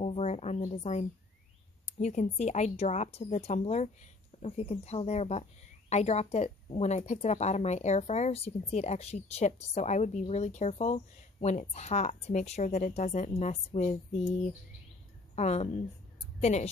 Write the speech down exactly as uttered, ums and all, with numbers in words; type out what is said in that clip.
Over it on the design. You can see I dropped the tumbler. I don't know if you can tell there, but I dropped it when I picked it up out of my air fryer, so you can see it actually chipped. So I would be really careful when it's hot to make sure that it doesn't mess with the um, finish.